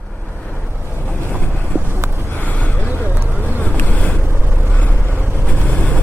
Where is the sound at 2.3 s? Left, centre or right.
Left.